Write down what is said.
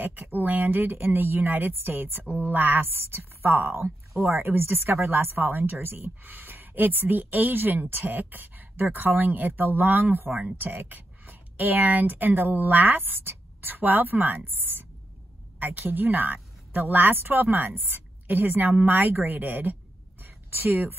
Landed in the United States last fall, or it was discovered last fall in Jersey. It's the Asian tick. They're calling it the longhorn tick. And in the last 12 months, I kid you not, the last 12 months, it has now migrated to